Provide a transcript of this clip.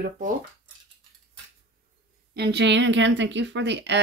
Beautiful. And Jane, again, thank you for the